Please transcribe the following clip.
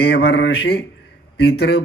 ದೇವರ್ಷಿ ಪಿತೃ.